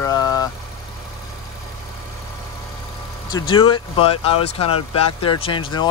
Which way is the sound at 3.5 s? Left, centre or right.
Centre.